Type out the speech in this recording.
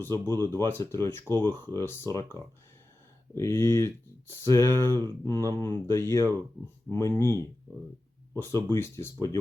Забили 23 очкових з 40. І це нам дає мені особисті сподівання.